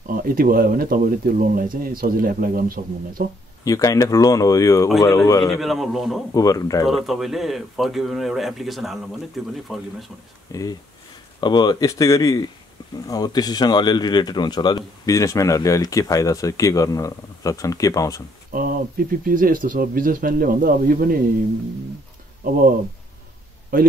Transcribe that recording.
यति भयो भने तपाईँले त्यो लोनलाई चाहिँ सजिलै एप्लाई गर्न सक्नुहुनेछ। यो kind of loan हो, यो उबर बेलामा लोन हो, उबर ड्राइभर। तर तपाईँले फर्गिभनेस एउटा एप्लिकेसन हाल्नु भने त्यो पनि फर्गिभनेस हुनेछ। ए, अब यस्तै गरी अब त्यसैसँग अलिअलि रिलेटेड हुन्छ होला, बिजनेसम्यानहरूले अहिले के फाइदा छ, के गर्न सक्छन्, के पाउँछन्? पिपिपी चाहिँ यस्तो छ, बिजनेसम्यानले भन्दा अब यो पनि अब अहिले।